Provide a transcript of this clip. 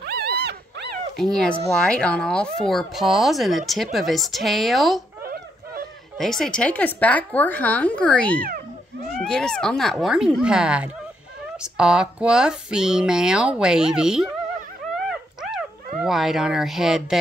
And he has white on all four paws and the tip of his tail. They say, take us back, we're hungry. Get us on that warming pad. It's aqua, female, wavy. White on her head there.